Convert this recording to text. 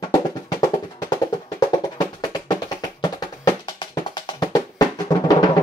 (no speech)